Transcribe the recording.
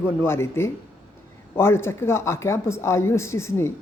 ఉన్నవారైతే వాళ్ళు చక్కగా ఆ క్యాంపస్, ఆ యూనివర్సిటీస్ని.